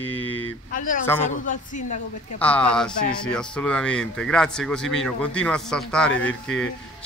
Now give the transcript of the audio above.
Allora un saluto al sindaco perché ha portato bene. Sì, assolutamente. Grazie Cosimino, continua a saltare perché